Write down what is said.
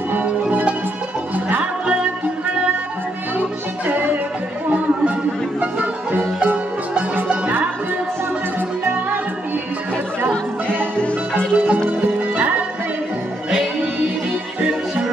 And I've laughed and cried with each and every one. And I built something none of you have done. I've made 80 trips.